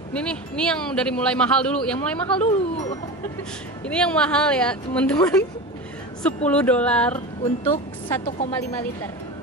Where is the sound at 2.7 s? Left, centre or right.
Left.